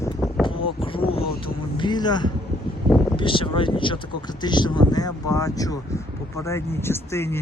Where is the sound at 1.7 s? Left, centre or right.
Centre.